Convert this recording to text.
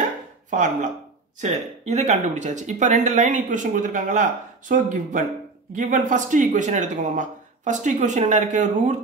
Formula. சரி, இதை கண்டுபிடிச்சாச்சு. இப்போ ரெண்டு லைன் ஈக்குவேஷன் கொடுத்துருக்காங்களா? So given first equation எடுத்துக்கோங்கம்மா. First equation என்ன இருக்குது? ரூட்.